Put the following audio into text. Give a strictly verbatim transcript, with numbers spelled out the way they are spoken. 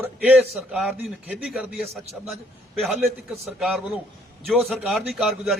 ایہہ سرکار دی نکھیدھی کردی ہے سچ شبداں چ وی ہالے تک سرکار ولوں جو سرکار دی کارگزاری۔